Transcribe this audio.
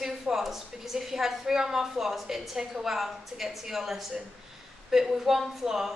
Two floors, because if you had three or more floors, it'd take a while to get to your lesson. But with one floor,